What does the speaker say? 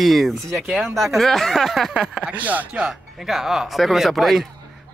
E você já quer andar com essa... Aqui, ó, aqui, ó. Vem cá, ó. Você vai começar por aí?